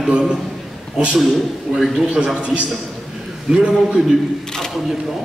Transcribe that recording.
Album, en solo ou avec d'autres artistes. Nous l'avons connu à premier plan.